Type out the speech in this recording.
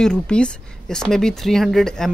Rupees. इसमें भी 300 ml।